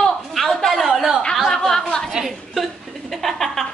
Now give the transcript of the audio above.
Out ka, Lolo. Ako. Sige.